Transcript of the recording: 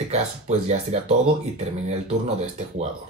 Caso, pues ya sería todo y terminé el turno de este jugador.